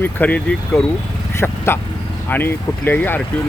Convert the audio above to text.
खरेदी करू शकता आणि कुठल्याही RTO.